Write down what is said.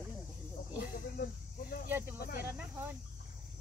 Ya, tu mutiara nahon.